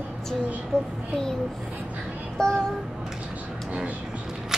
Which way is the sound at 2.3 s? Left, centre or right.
Centre.